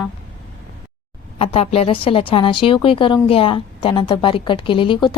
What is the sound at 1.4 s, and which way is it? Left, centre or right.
A woman's voice, left.